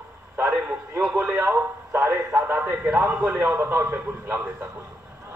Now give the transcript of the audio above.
सारे मुफ्तियों को ले आओ, सारे सादात किराम को ले आओ, बताओ शेखुल इस्लाम जैसा कोई।